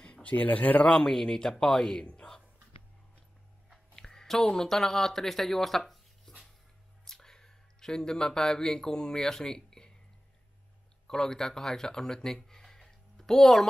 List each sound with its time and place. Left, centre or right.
0.0 s speech: left
0.8 s speech: centre
2.1 s whispering: centre
3.9 s speech: centre
11.1 s speech: centre